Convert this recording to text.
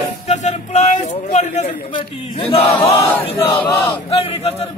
Agriculture Employees Coordination Committee जिंदाबाद, जिंदाबाद। Agriculture.